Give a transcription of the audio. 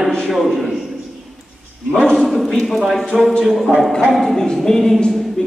Children. Most of the people I talk to have come to these meetings.